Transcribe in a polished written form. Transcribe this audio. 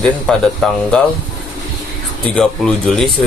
Pada tanggal 30 Juli.